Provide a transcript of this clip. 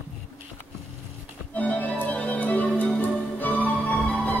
(no speech)